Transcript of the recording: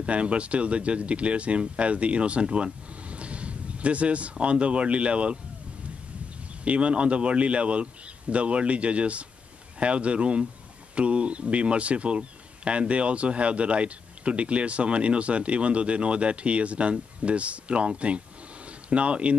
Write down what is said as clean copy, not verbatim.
Crime, but still the judge declares him as the innocent one. This is on the worldly level. Even on the worldly level, the worldly judges have the room to be merciful, and they also have the right to declare someone innocent even though they know that he has done this wrong thing. Now, in